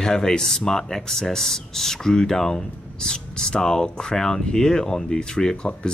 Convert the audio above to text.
We have a SmartAccess screw down style crown here on the 3 o'clock position.